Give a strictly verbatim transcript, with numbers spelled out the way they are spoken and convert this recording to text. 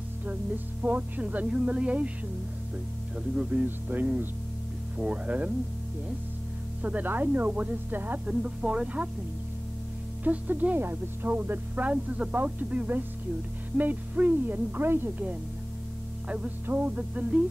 Misfortunes and humiliations. They tell you these things beforehand? Yes, so that I know what is to happen before it happens. Just today I was told that France is about to be rescued, made free and great again. I was told that the least